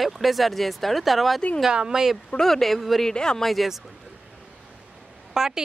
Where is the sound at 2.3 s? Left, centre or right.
Centre.